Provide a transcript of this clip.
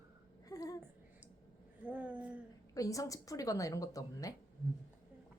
그러니까 인상 찌푸리거나 이런 것도 없네.